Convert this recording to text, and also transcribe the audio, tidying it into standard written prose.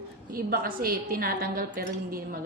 Yung iba kasi tinatanggal pero hindi.